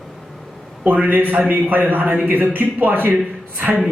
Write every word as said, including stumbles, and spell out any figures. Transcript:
오늘 내 삶이 과연 하나님께서 기뻐하실 삶이